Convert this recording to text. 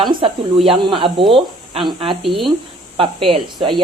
Sa tuluyang maabo ang ating papel. So, ayan.